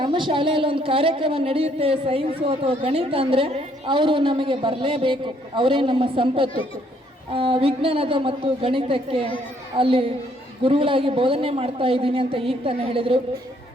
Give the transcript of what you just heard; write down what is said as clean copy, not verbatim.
ನಮ್ಮ ಶಾಲೆಯಲ್ಲಿ ಒಂದು ಕಾರ್ಯಕ್ರಮ ನಡೆಯುತ್ತೆ, ಸೈನ್ಸು ಅಥವಾ ಗಣಿತ ಅಂದರೆ ಅವರು ನಮಗೆ ಬರಲೇಬೇಕು. ಅವರೇ ನಮ್ಮ ಸಂಪತ್ತು. ವಿಜ್ಞಾನದ ಮತ್ತು ಗಣಿತಕ್ಕೆ ಅಲ್ಲಿ ಗುರುಗಳಾಗಿ ಬೋಧನೆ ಮಾಡ್ತಾ ಇದ್ದೀನಿ ಅಂತ ಈಗ ತಾನೇ ಹೇಳಿದರು.